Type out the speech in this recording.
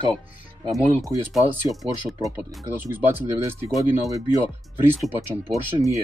Kao model koji je spasio Porsche od propadanja. Kada su ga izbacili 90. godina, ovo je bio pristupačan Porsche, nije